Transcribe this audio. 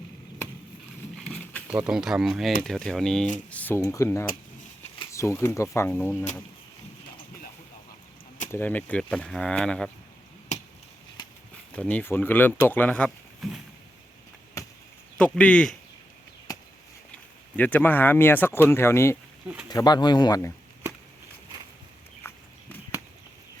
ก็ต้องทำให้แถวๆนี้สูงขึ้นนะครับ สูงขึ้นกว่าฝั่งนู้นนะครับ จะได้ไม่เกิดปัญหานะครับ ตอนนี้ฝนก็เริ่มตกแล้วนะครับ ตกดี เดี๋ยวจะมาหาเมียสักคนแถวนี้ แถวบ้านห้วยหวดเนี่ย